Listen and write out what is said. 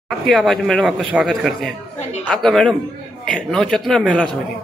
आपकी आवाज़ में मैडम आपका स्वागत करते हैं। आपका मैडम नवचेतना महिला समिति।